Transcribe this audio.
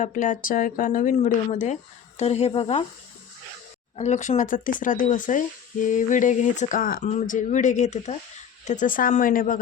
आपल्या आजच्या एका नवीन व्हिडिओमध्ये. तर हे बघा, लक्ष्मीचा तिसरा दिवस आहे. हे विडे घ्यायचं का, म्हणजे विडे घेते तर त्याचं सामान आहे बघा.